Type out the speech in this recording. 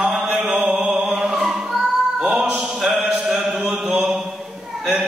Άγγελον, πώς έστε τούτο.